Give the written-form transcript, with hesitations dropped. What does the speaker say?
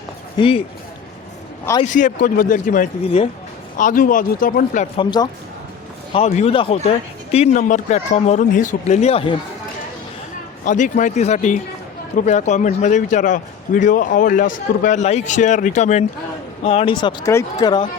ही ICF कोचबद्दलची माहिती दिली आहे. आजूबाजूचा पण प्लॅटफॉर्मचा हा व्ह्यू दाखवतो आहे. 3 नंबर प्लॅटफॉर्मवरून ही सुटलेली आहे. अधिक माहितीसाठी कृपया कॉमेंटमध्ये विचारा. व्हिडिओ आवडल्यास कृपया like, share, recommend आणि सबस्क्राईब करा.